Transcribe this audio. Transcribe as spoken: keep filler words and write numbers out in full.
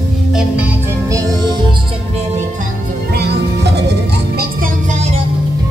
Imagination really clowns around. Makes downside up.